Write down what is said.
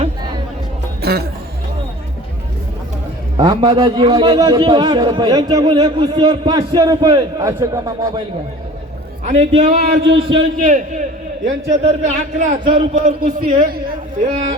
अंबादाजी वाघ यांचे 500 अंबादाजी वाघ रुपये. यांच्याकडून या कुस्तीवर 500 रुपये. अशोक मामा, मोबाईल घ्या. आणि देवा अर्जुन शेळके यांच्यातर्फे 11,000 रुपयावर कुस्ती आहे. या.